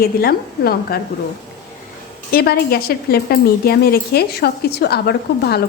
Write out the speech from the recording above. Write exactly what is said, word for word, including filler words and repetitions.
দিলাম লঙ্কার গুঁড়ো। এবারে গ্যাসের ফ্লেমটা মিডিয়ামে রেখে সব কিছু আবার খুব ভালো।